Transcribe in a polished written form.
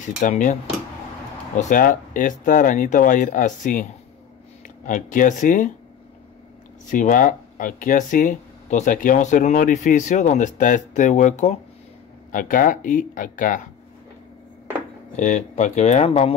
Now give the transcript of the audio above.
Sí, también. O sea, esta arañita va a ir así. Aquí así. Si va aquí así. Entonces aquí vamos a hacer un orificio donde está este hueco. Acá y acá. Para que vean, vamos.